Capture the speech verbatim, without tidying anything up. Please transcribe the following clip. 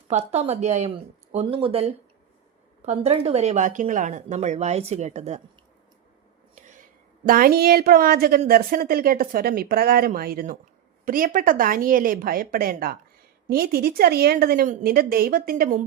പത്താം അധ്യായം ഒന്ന് മുതൽ പന്ത്രണ്ട് വരെ വാക്യങ്ങളാണ് നമ്മൾ വായിച്ചു കേട്ടത്. ദാനിയേൽ പ്രവാചകൻ ദർശനത്തിൽ കേട്ട സ്വരം ഇപ്രകാരമായിരുന്നു: പ്രിയപ്പെട്ട ദാനിയേലെ, ഭയപ്പെടേണ്ട. നീ തിരിച്ചറിയേണ്ടതിനും നിന്റെ ദൈവത്തിന്റെ മുമ്പ്.